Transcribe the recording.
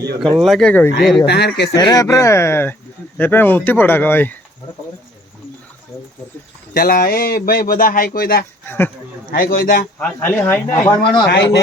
કલાકે કઈ ગયો. તાર કે. અરે આપણે એપે ઊંચી પડા કઈ. ચલા એ ભાઈ, બધા હાય કોઈ દા, હાય કોઈ દા. ખાલી હાય. હાય.